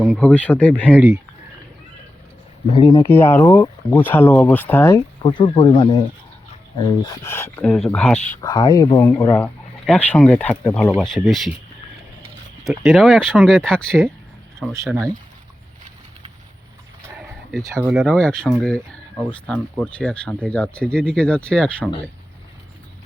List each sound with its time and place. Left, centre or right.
0.1 s speech: centre
0.9 s speech: centre
2.6 s speech: centre
7.0 s speech: centre
12.6 s speech: centre
17.6 s speech: centre